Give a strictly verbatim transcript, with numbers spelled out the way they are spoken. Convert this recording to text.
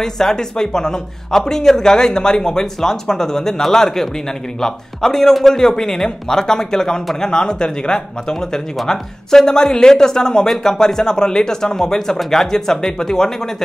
Satisfy பண்ணணும் அப்படிங்கிறதுக்காக இந்த மாதிரி மொபைல்ஸ் லான்ச் பண்றது வந்து நல்லா இருக்கு அப்படின்னு நினைக்கிறீங்களா அப்படிங்கிற உங்களுடைய ஒப்பீனியனையும் மறக்காம கீழே கமெண்ட் பண்ணுங்க. நானும் தெரிஞ்சுக்கிறேன், மத்தவங்களும் தெரிஞ்சுக்குவாங்க. ஸோ இந்த மாதிரி லேட்டஸ்டான மொபைல் கம்பாரிசன், அப்புறம் லேட்டஸ்டான மொபைல்ஸ், அப்புறம் கேட்ஜெட்ஸ் அப்டேட் பத்தி உடனே உடனே.